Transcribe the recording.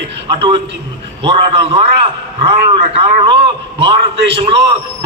అటువంటి పోరాటాల ద్వారా రానున్న కాలంలో భారతదేశంలో.